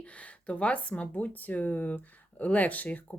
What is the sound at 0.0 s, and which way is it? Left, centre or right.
Speech, centre.